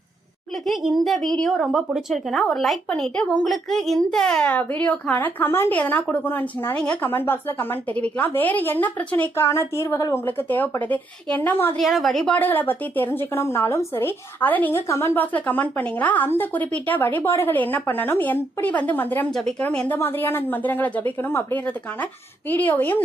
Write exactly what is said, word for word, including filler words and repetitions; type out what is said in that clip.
உங்களுக்கு இந்த வீடியோ ரொம்ப பிடிச்சிருக்குன்னா ஒரு லைக் பண்ணிட்டு உங்களுக்கு இந்த வீடியோக்கான கமெண்ட் எதனா கொடுக்கணும்னு நினச்சிங்கன்னா நீங்கள் கமெண்ட் பாக்ஸில் கமெண்ட் தெரிவிக்கலாம். வேறு என்ன பிரச்சனைக்கான தீர்வுகள் உங்களுக்கு தேவைப்படுது, என்ன மாதிரியான வழிபாடுகளை பற்றி தெரிஞ்சுக்கணும்னாலும் சரி, அதை நீங்கள் கமெண்ட் பாக்ஸில் கமெண்ட் பண்ணீங்கன்னா அந்த குறிப்பிட்ட வழிபாடுகள் என்ன பண்ணணும், எப்படி வந்து மந்திரம் ஜபிக்கணும், எந்த மாதிரியான மந்திரங்களை ஜபிக்கணும் அப்படின்றதுக்கான வீடியோவையும்.